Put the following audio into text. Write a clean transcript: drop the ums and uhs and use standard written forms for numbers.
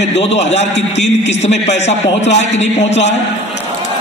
2-2 हजार की 3 किस्त में पैसा पहुंच रहा है कि नहीं पहुंच रहा है?